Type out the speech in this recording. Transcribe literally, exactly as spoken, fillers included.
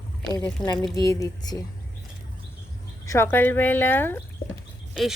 এই দেখুন, আমি দিয়ে দিচ্ছি। সকালবেলা। এই।